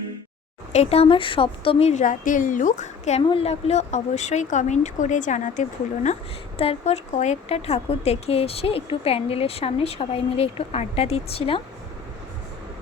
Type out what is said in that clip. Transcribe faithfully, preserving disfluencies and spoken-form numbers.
এটা আমার সপ্তমীর রাতের লুক, কেমন লাগলো অবশ্যই কমেন্ট করে জানাতে ভুলো না। তারপর কয়েকটা ঠাকুর দেখে এসে একটু প্যান্ডেলের সামনে সবাই মিলে একটু আড্ডা দিচ্ছিলাম।